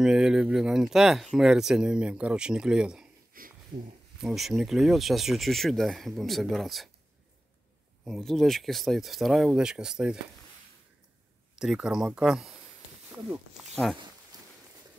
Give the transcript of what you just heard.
Или, блин, они, да, мы, говорит, все не умеем. Короче, не клюет. В общем, не клюет. Сейчас еще чуть-чуть, да, будем собираться. Вот удочки стоит, вторая удочка стоит. Три кормака. А.